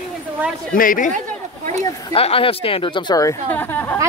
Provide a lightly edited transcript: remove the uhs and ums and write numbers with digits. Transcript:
Maybe. I have standards. I'm sorry.